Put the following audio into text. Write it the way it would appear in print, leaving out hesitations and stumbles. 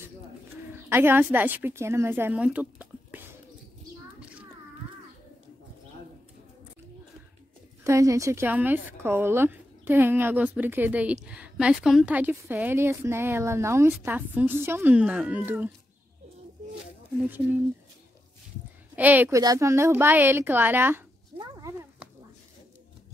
Aqui é uma cidade pequena, mas é muito top. Então, gente, aqui é uma escola. Tem alguns brinquedos aí. Mas como tá de férias, né? Ela não está funcionando. Olha que lindo. Ei, cuidado pra não derrubar ele, Clara. Não é pra você pular.